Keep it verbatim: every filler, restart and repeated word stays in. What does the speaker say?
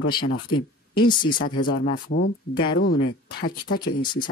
رو شناختیم. این سیصد هزار مفهوم، درون تک تک این سیصد.